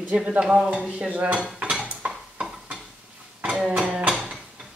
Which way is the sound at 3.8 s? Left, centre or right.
Centre.